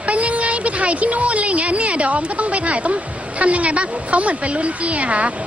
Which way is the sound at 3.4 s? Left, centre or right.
Right.